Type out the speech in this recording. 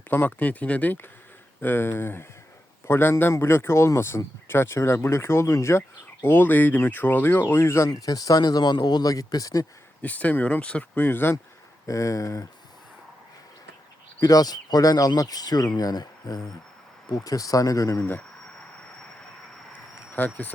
Toplamak niyetiyle değil, polenden bloke olmasın. Çerçeveler bloke olunca oğul eğilimi çoğalıyor. O yüzden kestane zamanı oğulla gitmesini istemiyorum. Sırf bu yüzden biraz polen almak istiyorum yani bu kestane döneminde. Herkese.